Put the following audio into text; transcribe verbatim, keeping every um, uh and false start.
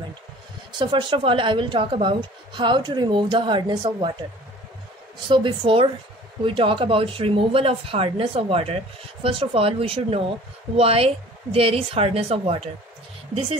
So first of all, I will talk about how to remove the hardness of water. So before we talk about removal of hardness of water, first of all we should know why there is hardness of water. This is